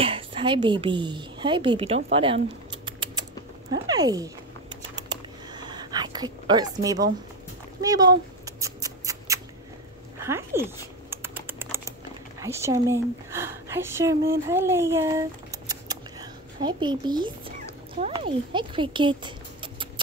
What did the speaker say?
Yes. Hi, baby. Hi, baby. Don't fall down. Hi. Hi, Crick. Or it's Mabel. Mabel. Hi. Hi, Sherman. Hi, Sherman. Hi, Leia. Hi, babies. Hi. Hi, Cricket.